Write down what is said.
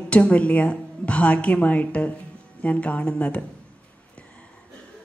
ഏറ്റവും വലിയ ഭാഗ്യമായിട്ട് ഞാൻ കാണുന്നത്.